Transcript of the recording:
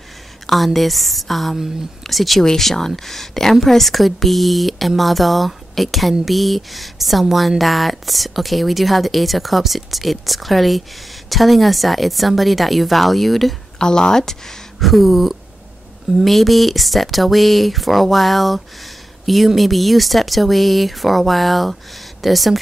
on this situation. The Empress could be a mother. It can be someone that, okay, we do have the Eight of Cups. It's clearly telling us that it's somebody that you valued a lot who maybe stepped away for a while. Maybe you stepped away for a while. There's some